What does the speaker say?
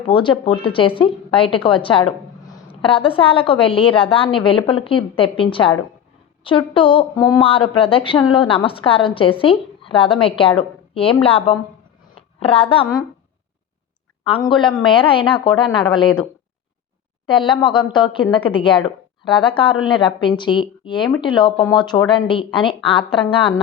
పూజ పూర్తి చేసి బయటకు వచ్చాడు. రథశాలకు వెళ్ళి రథాన్ని వెలుపలికి తెప్పించాడు. చుట్టూ ముమ్మారు ప్రదక్షిణలు నమస్కారం చేసి రథం ఎక్కాడు. ఏం లాభం? రథం అంగుళం మేర అయినా కూడా నడవలేదు. తెల్ల మొగంతో కిందకి దిగాడు. రథకారుల్ని రప్పించి ఏమిటి లోపమో చూడండి అని ఆత్రంగా అన్నాడు.